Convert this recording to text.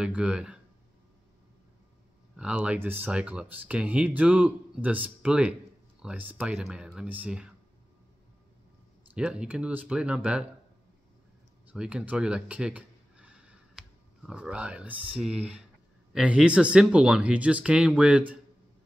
Good. I like this Cyclops. Can he do the split like Spider-Man? Let me see. Yeah, he can do the split, not bad. So he can throw you that kick. All right, let's see. And he's a simple one. He just came with